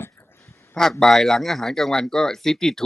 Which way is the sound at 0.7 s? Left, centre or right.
Centre.